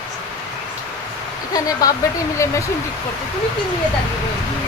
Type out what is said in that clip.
এখানে বাপ বেটি মিলে মেশিন ঠিক করছে। তুমি কি নিয়ে দাঁড়িয়ে রয়েছো?